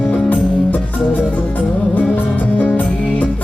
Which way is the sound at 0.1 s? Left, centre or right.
Left.